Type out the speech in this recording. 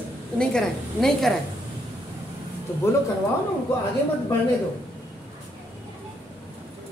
तो नहीं कराए, नहीं कराए, तो बोलो करवाओ ना उनको, आगे मत बढ़ने दो।